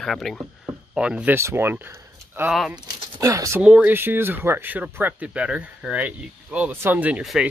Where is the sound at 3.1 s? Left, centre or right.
Right.